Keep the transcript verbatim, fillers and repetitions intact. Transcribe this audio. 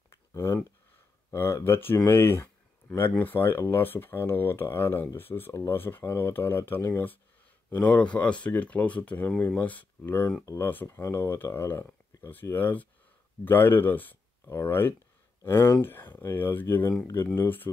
And uh, that you may magnify Allah subhanahu wa ta'ala. This is Allah subhanahu wa ta'ala telling us, in order for us to get closer to Him, we must learn Allah subhanahu wa ta'ala, because He has guided us, alright? And He has given good news to